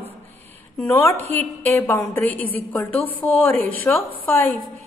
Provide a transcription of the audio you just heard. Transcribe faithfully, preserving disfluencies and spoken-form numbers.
Not hit a boundary is equal to four ratio five.